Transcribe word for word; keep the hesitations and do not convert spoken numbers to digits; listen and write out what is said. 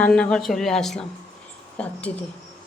রান্নাঘর চলে আসলাম রাত্রিতে।